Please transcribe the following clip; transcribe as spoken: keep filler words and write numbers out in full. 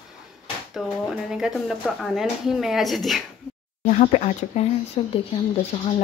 तो उन्होंने कहा तुम लोग तो आना नहीं, मैं आ जाती हूँ। यहाँ पे आ चुके हैं सब। देखिए हम दस्तरखान।